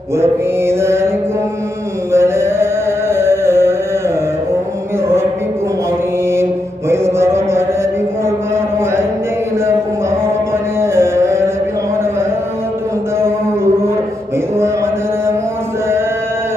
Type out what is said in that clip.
وفي ذلكم بلاء من ربكم عظيم. وإذ فرقنا بكم البحر وأنجيناكم وأغرقنا آل فرعون وأنتم تنظرون. وإذ واعدنا موسى.